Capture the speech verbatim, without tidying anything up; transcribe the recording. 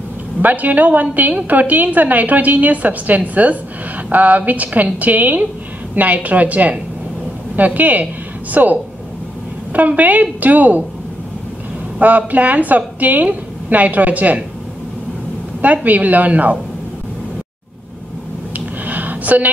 But you know one thing, proteins are nitrogenous substances uh, which contain nitrogen. Okay, so from where do uh, plants obtain nitrogen? That we will learn now. So